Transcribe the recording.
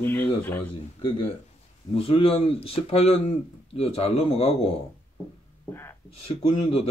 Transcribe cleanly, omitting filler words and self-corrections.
여자 좋아하지. 그러니까 무술년 18년도 잘 넘어가고 19년도.